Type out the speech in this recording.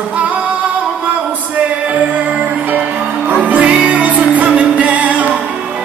Almost there. Our wheels are coming down.